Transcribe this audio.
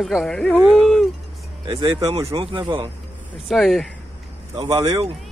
Galera. Uhul! É isso aí, tamo junto, né, Paulão? É isso aí. Então valeu.